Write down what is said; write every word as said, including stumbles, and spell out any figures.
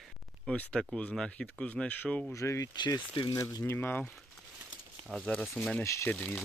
Ось таку знахідку знайшов, вже відчистив, не знімав. А зараз у мене ще дві.